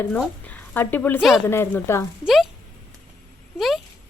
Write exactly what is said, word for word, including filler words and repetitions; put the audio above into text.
അടിപൊളി സാധനമായിരുന്നു കേട്ടോ. ജയ് ജയ്.